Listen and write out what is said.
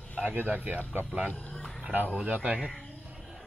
आगे जाके आपका प्लांट खड़ा हो जाता है।